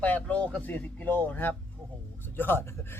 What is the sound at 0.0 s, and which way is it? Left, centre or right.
A man's voice, centre.